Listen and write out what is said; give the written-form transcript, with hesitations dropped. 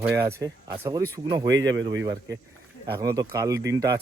হয়ে আছে, আশা করি শুকনো হয়ে যাবে রবিবারকে। এখনও তো কাল দিনটা।